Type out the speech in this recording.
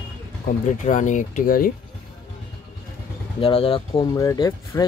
Complete running একটি গাড়ি। যারা যারা কম রেটে ফ্রেশ।